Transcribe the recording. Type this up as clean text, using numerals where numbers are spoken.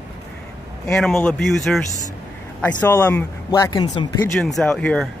Animal abusers. I saw them whacking some pigeons out here.